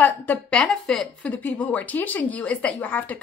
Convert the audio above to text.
But the benefit for the people who are teaching you is that you have to